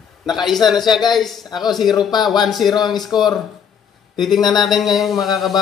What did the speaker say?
Nakaisa na siya, guys. Ako 0 pa, 1-0 ang score. Titingnan natin ngayon makakabawi.